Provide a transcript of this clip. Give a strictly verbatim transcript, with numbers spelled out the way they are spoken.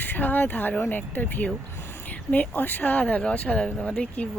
অসাধারণ একটা ভিউ, মানে অসাধারণ অসাধারণ, তোমাদের কি।